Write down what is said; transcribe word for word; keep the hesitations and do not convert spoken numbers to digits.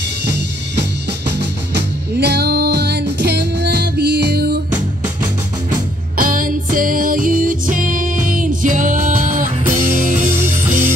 No one can love you until you change your face.